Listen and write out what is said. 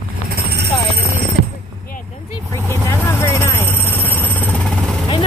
Sorry, I didn't mean to say freaking. Yeah, don't say freaking. That's not very nice. I know.